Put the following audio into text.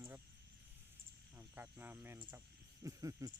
ครับ น้ำคักน้ำแม่นครับ